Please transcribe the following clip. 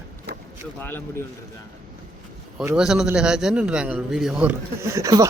இப்போ பாலமுடி ஒன்று இருக்காங்க. ஒரு வசனத்தில் காய்ச்சன்றாங்க வீடியோ போடுறேன்.